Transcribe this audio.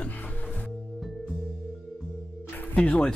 These only